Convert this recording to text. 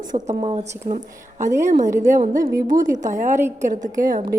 சுத்தமாக வச்சுக்கணும். அதே மாதிரி தான் வந்து விபூதி தயாரிக்கிறதுக்கு.